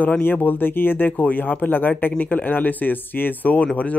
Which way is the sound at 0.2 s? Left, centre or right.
Left.